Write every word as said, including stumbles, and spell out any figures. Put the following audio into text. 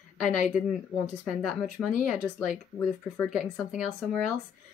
And I didn't want to spend that much money. I just like would have preferred getting something else somewhere else.